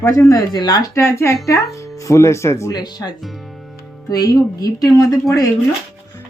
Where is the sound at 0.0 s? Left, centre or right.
Left.